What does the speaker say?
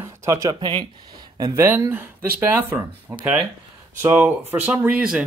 Touch-up paint. And then this bathroom, okay? So for some reason,